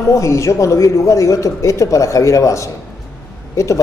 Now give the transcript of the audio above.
Y yo cuando vi el lugar digo, esto es para Javier Abase. Esto